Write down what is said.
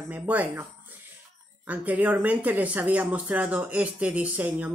Bueno, anteriormente les había mostrado este diseño.